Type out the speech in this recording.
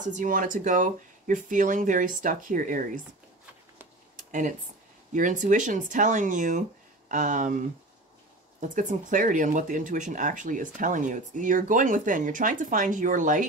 As you want it to go. You're feeling very stuck here, Aries. And it's your intuition's telling you, let's get some clarity on what the intuition actually is telling you. You're going within. You're trying to find your light.